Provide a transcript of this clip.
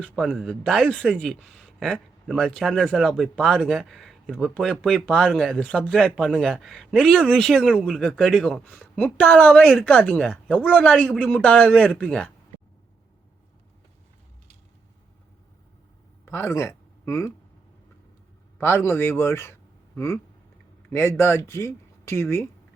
பண்ணுது. தயவு செஞ்சு இந்த மாதிரி சேனல்ஸ் எல்லாம் போய் பாருங்கள். இது போய் போய் பாருங்கள், இது சப்ஸ்கிரைப் பண்ணுங்கள். நிறைய விஷயங்கள் உங்களுக்கு கிடைக்கும். முட்டாளாகவே இருக்காதீங்க. எவ்வளோ நாளைக்கு இப்படி முட்டாளாகவே இருப்பீங்க? பாருங்கள். பாருங்கள் வீவர்ஸ். நேதாஜி டிவி.